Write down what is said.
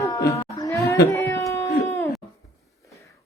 안녕하세요.